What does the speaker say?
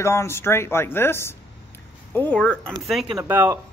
It on straight like this, or I'm thinking about